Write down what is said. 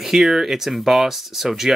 Here it's embossed, so G.I.